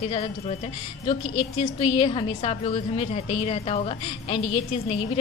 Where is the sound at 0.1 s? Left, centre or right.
Left.